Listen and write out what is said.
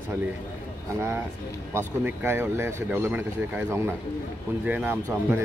जाली हांगा वास्कोन एक कांय व्हडलें अशें डेवलपमेंट कशें कांय जावंक ना, पूण जेन्ना आमचो आमदार.